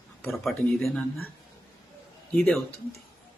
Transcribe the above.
పొరపాటు నీదే నాన్న, నీదే అవుతుంది.